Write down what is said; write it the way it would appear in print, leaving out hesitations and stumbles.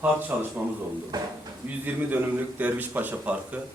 Park çalışmamız oldu. 120 dönümlük Dervişpaşa Parkı.